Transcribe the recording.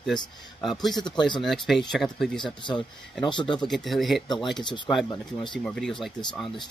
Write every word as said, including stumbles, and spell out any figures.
This, uh, please hit the playlist on the next page. Check out the previous episode, and also don't forget to hit the like and subscribe button if you want to see more videos like this on this.